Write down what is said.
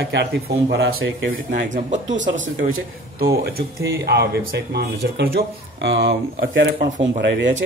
ક્યારથી ફોર્મ ભરાશે, કેવી રીતના એક્ઝામ, બધું સરસ રીતે હોય છે. તો અચૂકથી આ વેબસાઇટમાં નજર કરજો. અત્યારે પણ ફોર્મ ભરાઈ રહ્યા છે.